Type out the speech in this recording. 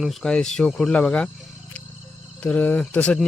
काय शो खुडला बघा. तर तसंच.